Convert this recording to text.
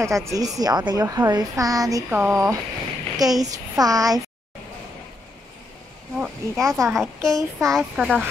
佢就指示我哋要去返呢個 Gate 5。好，而家就喺 Gate 5 嗰度。